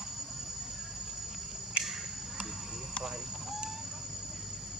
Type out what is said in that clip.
ពីនេះខ្លាយ។